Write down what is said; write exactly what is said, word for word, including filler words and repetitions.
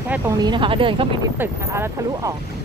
แค่ตรงนี้นะคะ เดินเข้าไปในตึกนะคะ แล้วทะลุออก